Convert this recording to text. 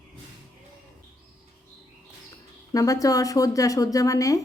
Number চ, শয্যা, শয্যা মানে?